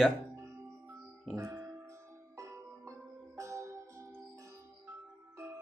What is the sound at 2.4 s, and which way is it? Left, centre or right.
Music, right.